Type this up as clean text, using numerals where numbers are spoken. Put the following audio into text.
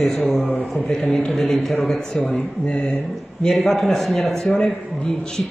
Il completamento delle interrogazioni. Mi è arrivata una segnalazione di